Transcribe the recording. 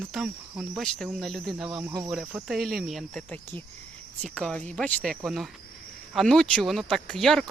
Ну там, вон, бачите, умна людина вам говорить, фотоелементи такі цікаві. Бачите, як воно. А ночі воно так ярко.